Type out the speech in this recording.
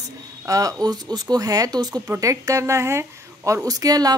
उसको है तो उसको प्रोटेक्ट करना है। और उसके अलावा।